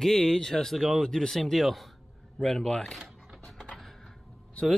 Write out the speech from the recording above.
Gauge has to go do the same deal, red and black. So this